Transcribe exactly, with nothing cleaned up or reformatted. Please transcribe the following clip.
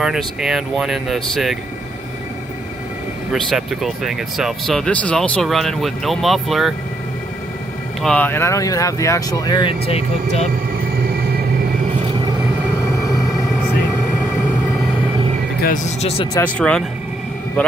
Harness and one in the S I G receptacle thing itself. So this is also running with no muffler, uh, and I don't even have the actual air intake hooked up. See? Because it's just a test run. But